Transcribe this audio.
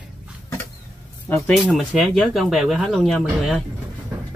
Đầu tiên thì mình sẽ vớt con bèo ra hết luôn nha mọi người ơi.